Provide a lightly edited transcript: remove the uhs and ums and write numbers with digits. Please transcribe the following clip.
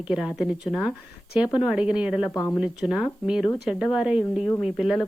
రాతినిచ్చునా? చేపను అడిగిన ఎడల పామునిచ్చునా? మీరు చెడ్డవారై ఉండియు మీ పిల్లలకు.